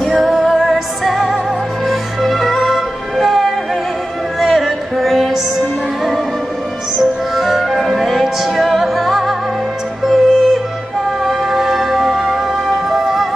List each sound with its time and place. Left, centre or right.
0.2 s music: centre
7.0 s music: centre